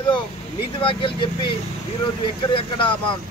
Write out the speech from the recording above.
ఏదో నీతి వాక్యాలు చెప్పి ఈరోజు ఎక్కడెక్కడ మా